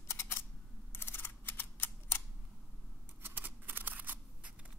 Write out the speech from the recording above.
(no speech)